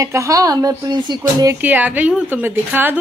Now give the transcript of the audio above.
कहा मैं प्रिंसी को लेके आ गई हूँ तो मैं दिखा दूँ।